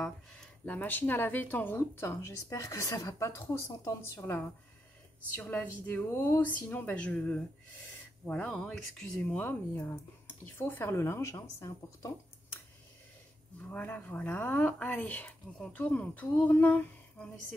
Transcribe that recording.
La machine à laver est en route. J'espère que ça va pas trop s'entendre sur la vidéo. Sinon, ben voilà, hein, excusez-moi, mais il faut faire le linge, hein, c'est important. Voilà, voilà. Allez, donc on tourne, on tourne. On essaie.